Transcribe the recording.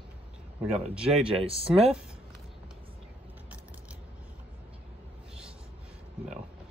We got a J.J. Smith. No.